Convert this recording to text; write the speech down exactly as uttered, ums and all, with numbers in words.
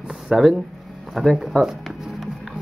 Seven, I think, up.